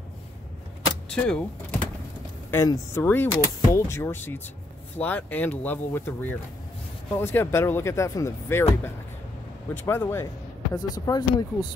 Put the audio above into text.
2, and 3 will fold your seats flat and level with the rear. But let's get a better look at that from the very back, which, by the way, has a surprisingly cool